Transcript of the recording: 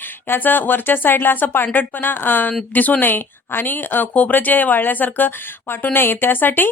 याचं वरच्या साईडला असं पांढरटपणा दिसू नये आणि खोबरं जे वाळल्यासारखं वाटू नये, त्यासाठी.